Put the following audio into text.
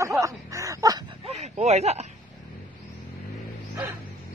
Uway sa.